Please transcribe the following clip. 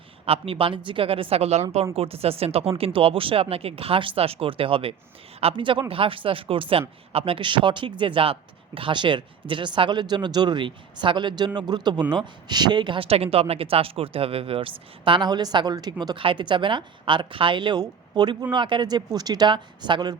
আপনি বাণিজ্যিক আকারে ছাগল লালন পালন করতে চাচ্ছেন, তখন কিন্তু অবশ্যই আপনাকে ঘাস চাষ করতে হবে। আপনি যখন ঘাস চাষ করছেন, আপনাকে সঠিক যে জাত ঘাসের, যেটা ছাগলের জন্য জরুরি, ছাগলের জন্য গুরুত্বপূর্ণ, সেই ঘাসটা কিন্তু আপনাকে চাষ করতে হবে ভিউয়ার্স। তা না হলে ছাগল ঠিকমতো খাইতে চাবে না, আর খাইলেও পরিপূর্ণ আকারে যে পুষ্টিটা ছাগলের।